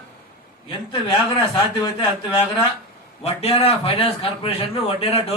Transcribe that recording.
ఎంత వేగన సాధ్యమైతే అంత వేగన వడ్డేరా ఫైనాన్స్ కార్పొరేషన్, వడ్డేరా.